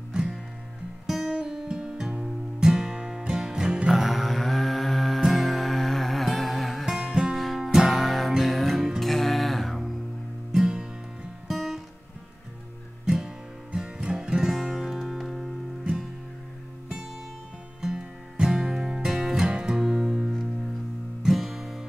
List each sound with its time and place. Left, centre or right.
0.1 s music: centre
3.9 s music: centre
10.5 s music: centre
13.0 s music: centre
17.8 s music: centre